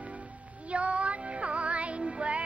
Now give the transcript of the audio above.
Your kind words.